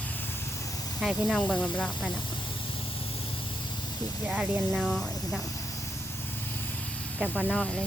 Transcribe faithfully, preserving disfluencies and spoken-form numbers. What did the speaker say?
ให้พี่น้องเบิ่งรอบๆไปเนาะ ฉีดยาเรียนน้อยพี่น้อง กับบ่น้อยเลย.